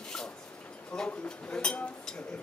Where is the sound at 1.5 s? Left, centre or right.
Centre.